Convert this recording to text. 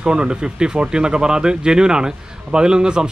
Discount ഉണ്ട്. 50-40 എന്നൊക്കെ പറഞ്ഞാൽ അത് ജെന്യൂൻ ആണ്. അപ്പോൾ അതിൽ നിങ്ങൾ സംശയം.